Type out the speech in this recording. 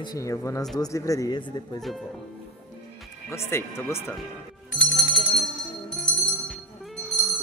Enfim, eu vou nas duas livrarias e depois eu volto. Gostei, tô gostando.